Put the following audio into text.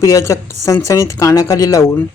प्रियाच्या सणसणीत कानाखाली लावून.